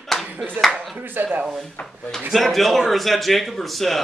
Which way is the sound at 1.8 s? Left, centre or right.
Left.